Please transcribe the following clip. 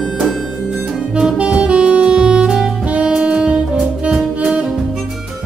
(no speech)